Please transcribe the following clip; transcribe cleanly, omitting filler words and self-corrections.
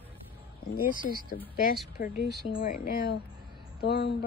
And this is the best producing right now.